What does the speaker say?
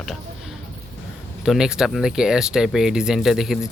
তো নেক্সট আপনাদেরকে অ্যাশ টাইপের এই ডিজাইনটা দেখিয়ে দিচ্ছি।